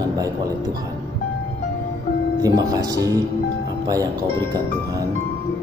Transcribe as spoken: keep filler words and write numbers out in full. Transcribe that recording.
Baik oleh Tuhan. Terima kasih apa yang Kau berikan, Tuhan.